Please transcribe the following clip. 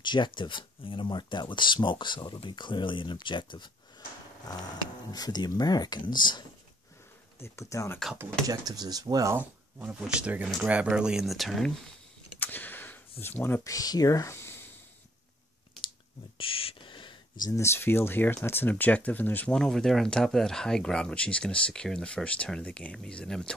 objective. I'm going to mark that with smoke, so it'll be clearly an objective. And for the Americans, they put down a couple objectives as well, one of which they're going to grab early in the turn. There's one up here, which is in this field here. That's an objective, and there's one over there on top of that high ground, which he's going to secure in the first turn of the game. He's an M20.